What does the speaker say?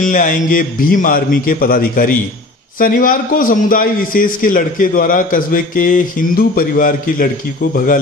मिलने आएंगे भीम आर्मी के पदाधिकारी। शनिवार को समुदाय विशेष के लड़के द्वारा कस्बे के हिंदू परिवार की लड़की को भगा।